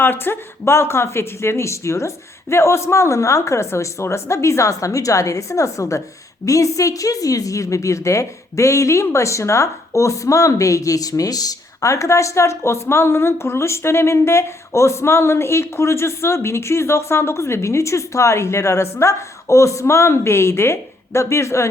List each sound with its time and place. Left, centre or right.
0.0 s a woman's voice: left